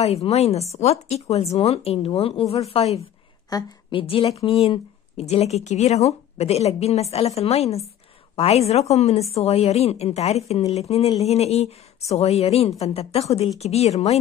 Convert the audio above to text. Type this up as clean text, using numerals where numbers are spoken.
5 minus what equals 1 and 1 over 5. ها، مديلك مين؟ مديلك الكبير اهو، بادئ لك بيه المسألة في ال minus، وعايز رقم من الصغيرين. انت عارف ان الاتنين اللي هنا إيه؟ صغيرين، فانت بتاخد الكبير.